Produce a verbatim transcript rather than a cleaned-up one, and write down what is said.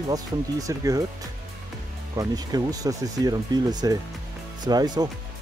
Was von dieser gehört. Gar nicht gewusst, dass es hier am Bielersee zwei so